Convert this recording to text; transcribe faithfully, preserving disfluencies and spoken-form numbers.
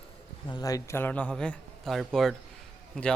Light জ্বালানো হবে, তারপর। যা।